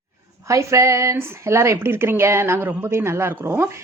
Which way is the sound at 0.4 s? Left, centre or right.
Right.